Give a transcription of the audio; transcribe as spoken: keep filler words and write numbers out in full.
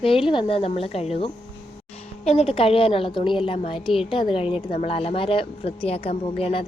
വെയിൽ വന്നാൽ നമ്മൾ കഴുകും. എന്നിട്ട് കഴുകാനുള്ള തുണിയെല്ലാം മാറ്റിയിട്ട് അത് കഴിഞ്ഞിട്ട് നമ്മൾ അലമാര വൃത്തിയാക്കാൻ പോവുകയാണ്.